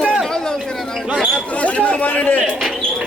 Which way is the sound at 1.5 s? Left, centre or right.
Left.